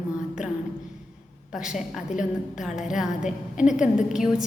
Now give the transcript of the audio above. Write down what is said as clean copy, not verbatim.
മാത്രമാണ്. പക്ഷെ അതിലൊന്നും തളരാതെ എനിക്ക് എന്തൊക്കെയോ.